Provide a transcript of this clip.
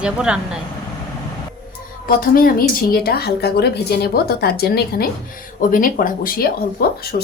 যাব রান্নায়। প্রথমে আমি ঝিঙেটা হালকা করে ভেজে নেব। তো তার জন্য এখানে ওভেনে কড়া বসিয়ে অল্প।